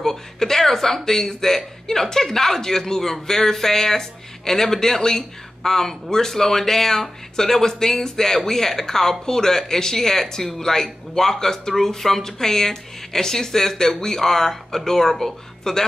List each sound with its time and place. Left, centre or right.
0.0 s speech: centre